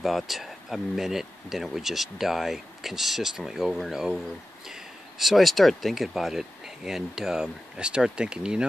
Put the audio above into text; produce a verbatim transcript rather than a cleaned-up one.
About a minute, then it would just die consistently over and over. So I started thinking about it, and um, I started thinking, you know,